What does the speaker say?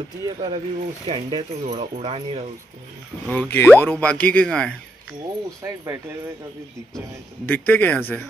होती है पर अभी वो उसके अंडे तो उड़ा नहीं रहा उसको। ओके, और वो बाकी के कहाँ हैं? वो उस साइड बैठे हुए, कभी दिख जाए तो। दिखते क्या यहाँ से?